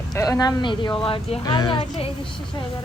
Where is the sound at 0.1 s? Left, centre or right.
Centre.